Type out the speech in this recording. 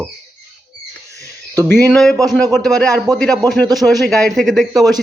তো বিভিন্নভাবে প্রশ্ন করতে পারে, আর প্রতিটা প্রশ্ন তো সরাসরি গাইড থেকে দেখতে অবশ্যই।